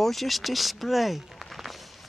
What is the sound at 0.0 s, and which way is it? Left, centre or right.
Speech, centre.